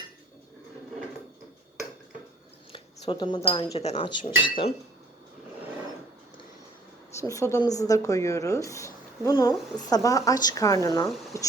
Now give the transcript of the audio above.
Sodamı daha önceden açmıştım. Şimdi sodamızı da koyuyoruz. Bunu sabah aç karnına.